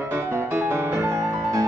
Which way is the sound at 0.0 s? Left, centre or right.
Right.